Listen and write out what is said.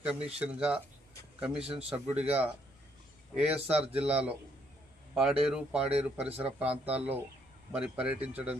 Commission సభ్యుడిగా ASR జిల్లాలో పాడేరు పరిసర ప్రాంతాల్లో మరి పర్యటించడం.